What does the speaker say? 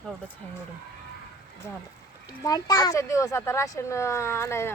एवढंच आहे, एवढं झालं. आजच्या दिवस आता राशन आणाय.